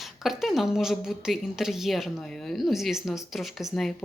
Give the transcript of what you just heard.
Картина може бути інтер'єрною, ну, звісно, трошки з нею.